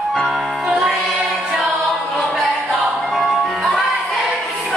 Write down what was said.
Klečou, perdon.